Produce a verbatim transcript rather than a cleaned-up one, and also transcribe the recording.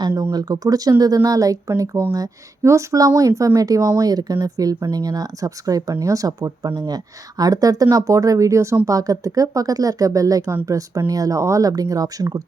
And உங்களுக்கு பிடிச்சிருந்ததுன்னா like பண்ணிக்கோங்க. யூஸ்ஃபுல்லாகவும் இன்ஃபர்மேட்டிவாகவும் இருக்குன்னு ஃபீல் பண்ணிங்கன்னா சப்ஸ்கிரைப் பண்ணியும் சப்போர்ட் பண்ணுங்கள். அடுத்தடுத்து நான் போடுற வீடியோஸும் பார்க்கறதுக்கு பக்கத்தில் இருக்க bell icon press பண்ணி அதில் ஆல் அப்படிங்கிற ஆப்ஷன் கொடுத்து.